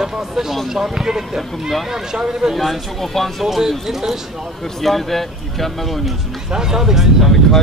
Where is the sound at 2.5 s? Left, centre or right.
Centre.